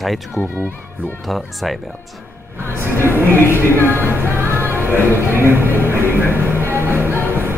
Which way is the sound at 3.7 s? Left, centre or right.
Left.